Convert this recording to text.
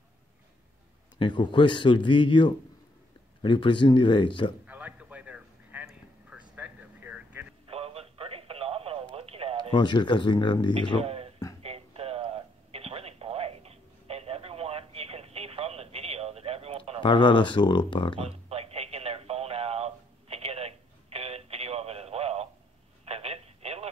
Ecco, questo è il video ripreso in diretta. I like the way they're panning perspective here. Well, it was pretty phenomenal looking at it. Qua ho cercato di ingrandirlo. Because it's really bright, and everyone, you can see from the video that everyone Parla da solo, parla. Was like taking their phone out to get a good video of it as well, because it looks.